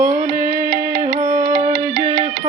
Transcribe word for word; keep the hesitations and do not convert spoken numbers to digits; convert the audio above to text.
মনে হয় যে।